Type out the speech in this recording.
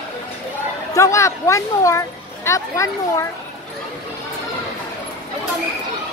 Go up one more. Up one more.